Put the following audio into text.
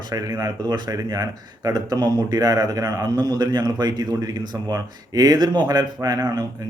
വർഷമായാലും 40 വർഷമായാലും ഞാൻ കടുത്ത മമ്മൂട്ടിയുടെ ആരാധകനാണ്. അന്ന് മുതൽ ഞങ്ങൾ ഫൈറ്റ് ചെയ്തുകൊണ്ടിരിക്കുന്ന സംഭവമാണ്. ഏതൊരു മോഹൻലാൽ ഫാനാണ്.